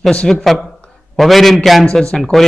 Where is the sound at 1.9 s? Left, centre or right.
Centre.